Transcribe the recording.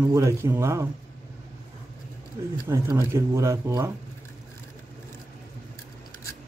No buraquinho lá, ó. Ele vai entrar naquele buraco lá.